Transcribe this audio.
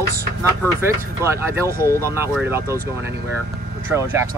Not perfect, but they'll hold. I'm not worried about those going anywhere. The trailer jack's